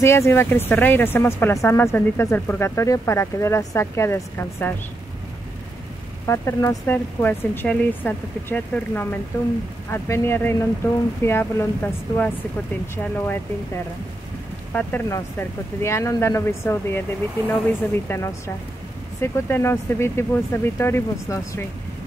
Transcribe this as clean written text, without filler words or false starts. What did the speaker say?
Días, viva Cristo Rey. Recemos por las almas benditas del purgatorio para que Dios las saque a descansar. Pater noster, qui es in caelis, sanctificetur nomen tuum, adveniat regnum tuum, fiat voluntas tua, sicut in caelo et in terra. Pater noster, quotidianum da nobis hodie, et dimitte nobis debita nostra, sicut et nos dimittimus debitoribus nostris,